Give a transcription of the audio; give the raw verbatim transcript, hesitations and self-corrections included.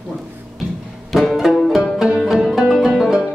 One.